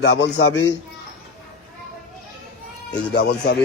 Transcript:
Double চাবি, এই যে ডাবল চাবি।